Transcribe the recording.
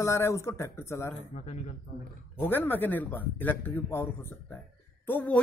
चला रहा है उसको ट्रैक्टर चला रहा है, मैकेनिकल पावर हो गया ना, mechanical power, electric power हो सकता है। तो वो।